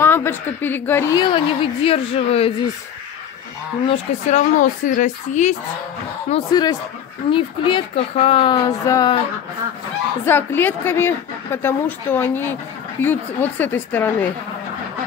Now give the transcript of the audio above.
Лампочка перегорела, не выдерживает здесь. Немножко все равно сырость есть. Но сырость не в клетках, а за клетками, потому что они пьют вот с этой стороны.